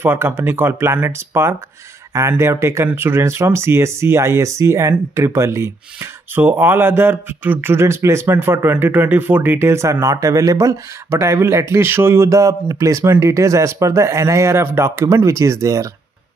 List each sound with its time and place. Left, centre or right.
0.0 s a man's voice: right
2.9 s a man's voice: right
6.5 s a man's voice: right
12.3 s speech: right